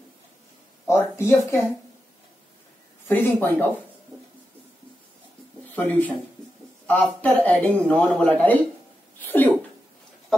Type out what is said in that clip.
और टीएफ क्या है? Freezing point of solution after adding non volatile solute. अब